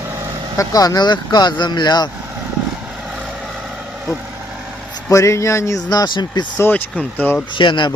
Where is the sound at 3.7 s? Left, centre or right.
Centre.